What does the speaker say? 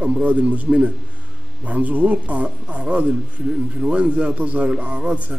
الأمراض المزمنة. وعن ظهور أعراض الإنفلونزا تظهر الأعراض.